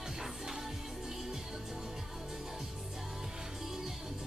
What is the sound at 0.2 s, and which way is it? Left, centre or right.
Music, centre.